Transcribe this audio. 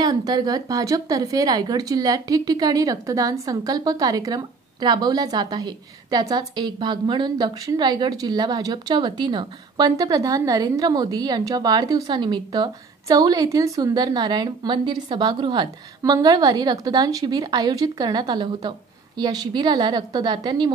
अंतर्गत भाजपतर्फे रायगड जिल्ह्यात ठिकठिकाणी रक्तदान संकल्प कार्यक्रम राबवला जात आहे. त्याचाच एक भाग म्हणून दक्षिण रायगड जिल्हा भाजपच्या वतीनं पंतप्रधान नरेंद्र मोदी यांच्या वाढदिवसानिमित्त चौल येथील सुंदर नारायण मंदिर सभागृहात मंगळवारी रक्तदान शिबिर आयोजित करण्यात आलं होतं. या शिबिराला रक्तदात्यांनी.